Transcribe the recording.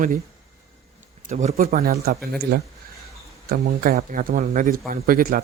मध्ये तर भरपूर पाणी आलं होतं आपल्या नदीला. तर मग काय, आपण आता मला नदीचं पाणी बघितलं.